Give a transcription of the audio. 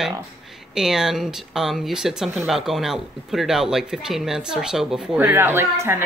And you said something about going out, put it out like 15 minutes or so before. Put it out like 10 to